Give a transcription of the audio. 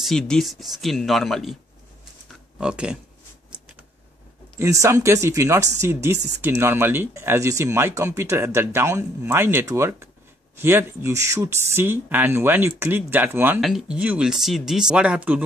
See this screen normally. Okay. In some case, if you not see this screen normally, as you see my computer at the down, my network, here you should see, and when you click that one, and you will see this. What I have to do